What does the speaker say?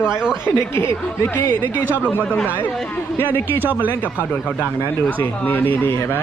วยโอ้ยนิกกี้นิกกี้นิกกี้ชอบลุงพลตรงไหนเนี่ยนิกกี้ชอบมาเล่นกับข่าวด่วนข่าวดังนะดูสินี่นี่นี่เห็นไหม